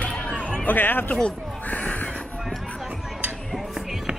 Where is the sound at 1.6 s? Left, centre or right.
Left.